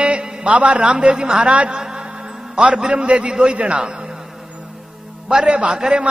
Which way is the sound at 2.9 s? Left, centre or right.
Right.